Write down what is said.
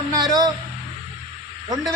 ఉన్నారు.